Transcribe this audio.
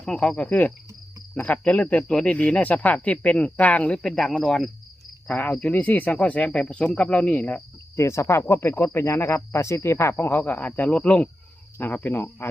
ของเขาก็คือ นะครับจะเริ่มเติบโตได้ดีในสภาพที่เป็นกลางหรือเป็นด่างอ่อนๆ ถ้าเอาจุลินทรีย์สังเคราะห์แสงไปผสมกับเรานี่แหละเจอสภาพความเป็นกรดเป็นอย่างนะครับ ประสิทธิภาพของเขาก็อาจจะลดลง นะครับพี่น้อง